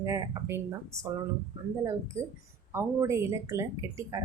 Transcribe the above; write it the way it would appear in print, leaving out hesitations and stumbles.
அப்படின்னு தான் சொல்லணும். அந்தளவுக்கு அவங்களுடைய இலக்கில் கெட்டிக்கார.